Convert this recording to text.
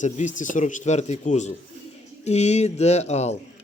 Це 244 кузов. Ідеал.